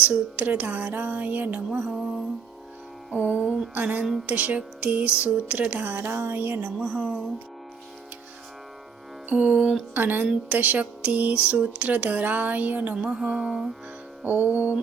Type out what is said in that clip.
सूत्रधाराय नमः. ॐ अनंतशक्ती सूत्रधाराय नमः. ॐ अनंतशक्ती सूत्रधराय नमः. ॐ.